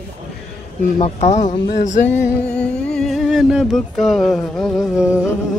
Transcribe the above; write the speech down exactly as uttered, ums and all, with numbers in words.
मकाम ज़ैनब का।